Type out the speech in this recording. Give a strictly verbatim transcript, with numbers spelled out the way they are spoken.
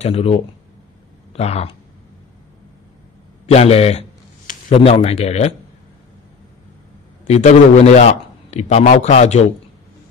ကျွန်တော်တို့ဒါပြန်လဲလွတ်မြောက်နိုင်ခဲ့တယ်။ဒီတက္ကသိုလ်ဝင်တွေကဒီပါမောက္ခချုပ်။